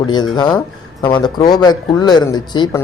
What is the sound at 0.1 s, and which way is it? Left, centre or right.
Speech, centre.